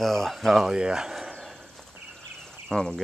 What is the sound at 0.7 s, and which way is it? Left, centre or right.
Speech, centre.